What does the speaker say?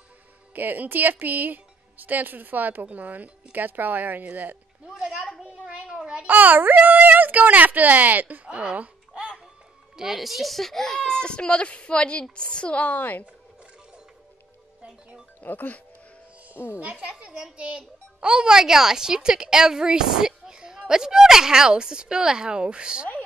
Okay, and TFP stands for the Fly Pokemon. You guys probably already knew that. Dude, I got a boomerang already. Oh, really? I was going after that. Oh. Dude, it's just a mother fudged slime. Thank you. Welcome. Ooh. That chest is empty. Oh my gosh, you took every. Let's build a house. Let's build a house.